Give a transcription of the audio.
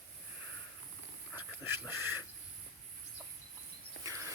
Arkadaşlar.